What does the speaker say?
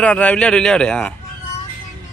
விளையாடு விளையாடு. ஆ.